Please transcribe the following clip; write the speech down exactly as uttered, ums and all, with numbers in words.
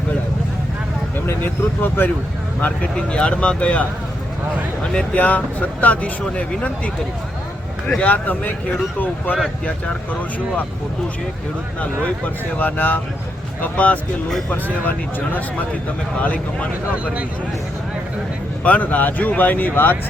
આગળ આવ્યા. એમણે નેતૃત્વ કર્યું, માર્કેટિંગ યાર્ડમાં ગયા અને ત્યાં સત્તાધીશોને વિનંતી કરી કે આ તમે ખેડૂતો ઉપર અત્યાચાર કરો છો, આ ખોટું છે. ખેડૂતના લોહી પરસેવાના કપાસ કે લોહી પરસેવાની જણસમાંથી તમે કાળી કમાણી ન કરવી જોઈએ. પણ રાજુભાઈની વાત.